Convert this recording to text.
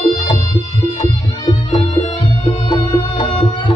(no speech)